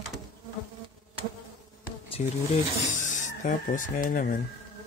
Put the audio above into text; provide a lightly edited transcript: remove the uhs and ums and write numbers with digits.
Chirurits. Tapos ngayon naman,